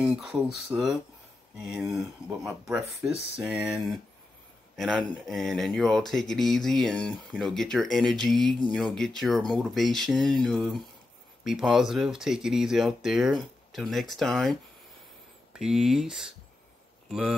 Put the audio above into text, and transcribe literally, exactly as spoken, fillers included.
Close up and with my breakfast, and and I and and you all take it easy, and you know, get your energy, you know, get your motivation, you know, be positive, take it easy out there. Till next time, peace, love.